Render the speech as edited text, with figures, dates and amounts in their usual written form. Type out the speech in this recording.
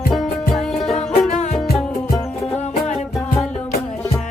পাইলাম না তো আমার ভালোবাসা।